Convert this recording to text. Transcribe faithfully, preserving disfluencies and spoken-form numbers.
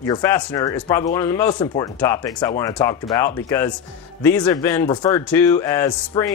Your fastener is probably one of the most important topics I want to talk about, because these have been referred to as spring.